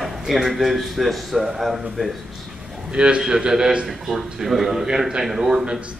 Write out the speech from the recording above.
introduce this item of business. Yes, Judge, I'd ask the court to entertain an ordinance.